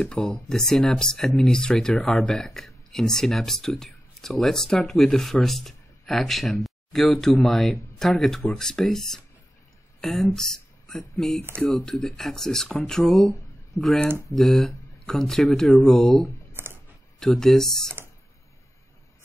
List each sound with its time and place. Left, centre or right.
0.0 s speech: centre
14.3 s speech: centre
16.5 s a sound: right
17.2 s speech: centre